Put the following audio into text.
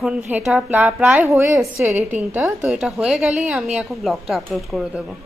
এখন এটা প্রায় হয়ে এসছে এডিটিংটা, তো এটা হয়ে গেলেই আমি এখন ব্লগটা আপলোড করে দেবো।